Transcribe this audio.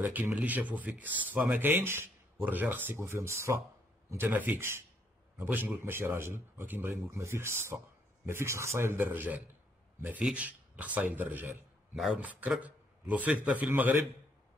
ولكن ملي شافوا فيك الصفا ما كاينش، والرجال خص يكون فيهم الصفا وانت ما فيكش. ما بغيتش نقول لك ماشي راجل، ولكن بغيت نقول لك ما فيكش الصفا، ما فيكش الخصايل ديال الرجال، ما فيكش الخصايل ديال الرجال. نعاود نفكرك، لفظت في المغرب.